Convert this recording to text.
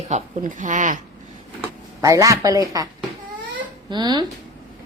ขอบคุณค่ะ ไปลากไปเลยค่ะ หืม